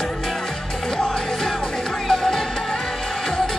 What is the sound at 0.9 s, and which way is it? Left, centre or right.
Music, centre.